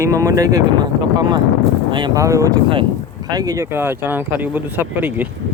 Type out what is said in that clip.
એમાં મંડાઈ ગઈ કે કપામાં અહીંયા ભાવે ઓછું ખાઈ ગઈ છે કે આ ચણા ખારી બધું સાફ કરી ગઈ.